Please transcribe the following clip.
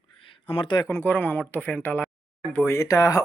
আমার তো এখন গরম, আমার তো ফ্যানটা লাগবে। এটা।